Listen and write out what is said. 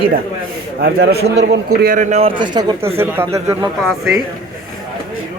কিনা। আর যারা সুন্দরবন কুরিয়ারে নেওয়ার চেষ্টা করতেছেন তাদের জন্য তো আছেই।